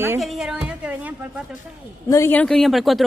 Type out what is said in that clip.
Más que dijeron ellos que venían por 4K. No dijeron que venían por el 4K.